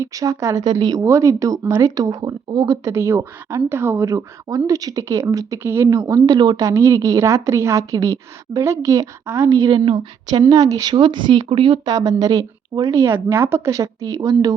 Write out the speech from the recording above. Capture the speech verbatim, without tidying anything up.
ಪರೀಕ್ಷಾ ಕಾಲದಲ್ಲಿ ಓದಿದ್ದು ಮರೆತು ಹೋಗುತ್ತದೆಯೋ ಅಂತಹವರು ಒಂದು ಚಿಟಿಕೆ ಮೃತ್ತಿಕೆಯನ್ನು ಒಂದು ಲೋಟ ನೀರಿಗೆ ರಾತ್ರಿ ಹಾಕಿಡಿ. ಬೆಳಗ್ಗೆ ಆ ನೀರನ್ನು ಚೆನ್ನಾಗಿ ಶೋಧಿಸಿ ಕುಡಿಯುತ್ತಾ ಬಂದರೆ ಒಳ್ಳೆಯ ಜ್ಞಾಪಕ ಶಕ್ತಿ ಒಂದು.